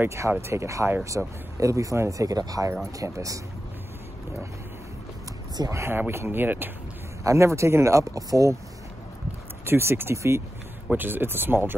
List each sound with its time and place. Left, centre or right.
0.4 s speech: right
3.0 s speech: right
5.7 s speech: right
5.9 s speech: right
7.2 s speech: right
9.7 s speech: right
10.9 s speech: right